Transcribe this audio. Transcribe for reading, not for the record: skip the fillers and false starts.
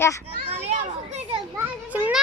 Gel. Şimdi ne